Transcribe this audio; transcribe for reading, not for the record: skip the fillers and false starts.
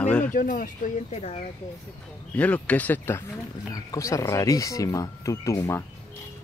A ver. Yo no estoy enterada que se come. Mira lo que es esta, una cosa rarísima, tutuma.